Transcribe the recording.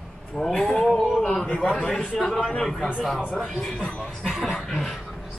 Oh, die wou misschien op de lijn ook gaan staan, zeg.